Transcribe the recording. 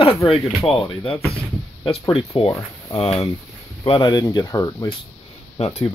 Not very good quality. That's pretty poor. Glad I didn't get hurt, at least not too